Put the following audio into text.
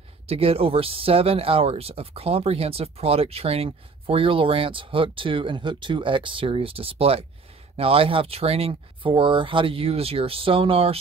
To get over 7 hours of comprehensive product training for your Lowrance HOOK2 and HOOK2X series display. Now, I have training for how to use your sonar,